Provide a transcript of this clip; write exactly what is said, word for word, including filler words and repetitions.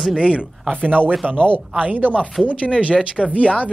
Brasileiro. Afinal, o etanol ainda é uma fonte energética viável.